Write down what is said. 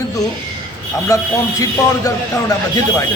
কিন্তু আমরা কম সিট পাওয়ার কারণে আমরা যেতে পারি।